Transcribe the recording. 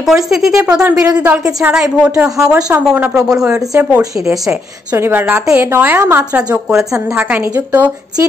পরিস্থিতিতে প্রধান বিরোধী দলকে ছাড়াই ভোট হওয়ার সম্ভাবনা প্রবল হয়ে উঠেছে পড়শি দেশে। শনিবার রাতে নয়া মাত্রা যোগ করেছেন ঢাকায় নিযুক্ত চীন।